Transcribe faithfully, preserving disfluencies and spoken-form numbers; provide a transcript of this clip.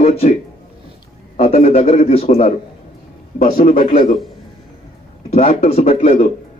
వచ్చి అతన్ని దగ్గరికి తీసుకున్నారు. బస్సులు పెట్టలేదు, ట్రాక్టర్స్ పెట్టలేదు.